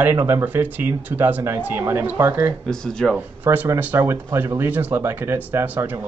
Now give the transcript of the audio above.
Friday, November 15, 2019. My name is Parker. This is Joe. First, we're going to start with the Pledge of Allegiance led by Cadet Staff Sergeant.